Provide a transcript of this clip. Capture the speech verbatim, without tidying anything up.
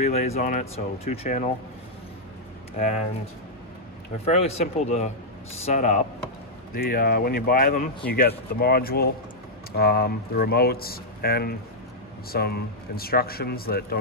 Relays on it, so two channel, and they're fairly simple to set up. The uh, when you buy them, you get the module, um, the remotes, and some instructions that don't